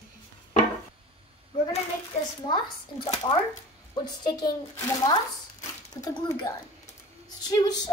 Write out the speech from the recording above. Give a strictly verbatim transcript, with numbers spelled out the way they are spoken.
We're gonna make this moss into art with sticking the moss with the glue gun. So she was.